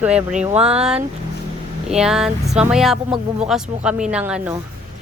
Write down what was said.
To everyone. Yan. Tapos mamaya po magbubukas po kami ng ano,